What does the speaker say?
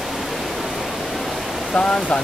山神。